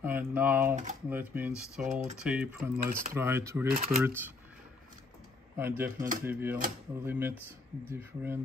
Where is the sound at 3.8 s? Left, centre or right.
Right.